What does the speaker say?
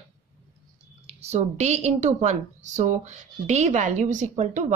So d into 1. So d value is equal to